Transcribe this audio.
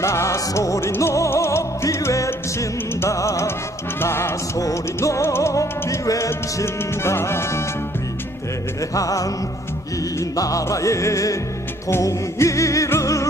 나 소리 높이 외친다. 나 소리 높이 외친다. 위대한 이 나라의 통일을.